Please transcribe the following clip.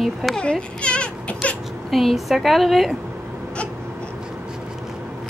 You push it and you suck out of it.